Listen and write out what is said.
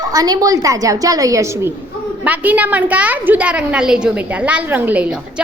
અને બોલતા જાઓ. ચાલો યશવી, બાકીના મણકા જુદા રંગના લેજો બેટા, લાલ રંગ લઈ લો.